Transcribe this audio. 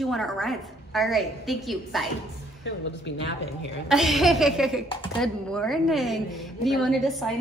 You want to arrive. All right, thank you. Bye. We'll just be napping here. Good morning. Do you wanted to sign?